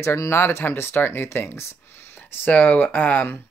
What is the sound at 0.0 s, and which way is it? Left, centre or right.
Speech, left.